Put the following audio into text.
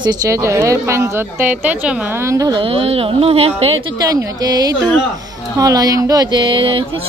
Chỉ chơi để ban rồi tê tê cho mà đó là rồi nó hết bé cho nhỏ chơi tu họ là những đôi chơi.